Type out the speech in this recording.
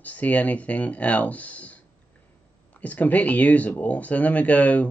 see anything else. It's completely usable. So then we go